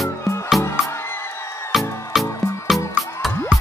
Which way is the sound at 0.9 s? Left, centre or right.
Left.